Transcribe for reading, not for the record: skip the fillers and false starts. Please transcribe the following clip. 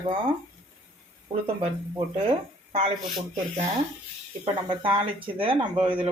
உளுத்தம் பருப்பு போட்டு தாளிப்பு கொடுத்துருக்கேன். இப்போ நம்ம தாளிச்சதை நம்ம இதில்.